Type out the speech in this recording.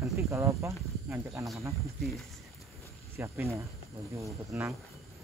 Nanti kalau apa ngajak anak-anak mesti siapin ya baju berenang.